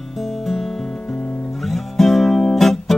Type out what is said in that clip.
(no speech)